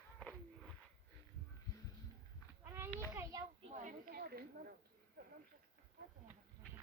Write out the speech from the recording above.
Вероника, я.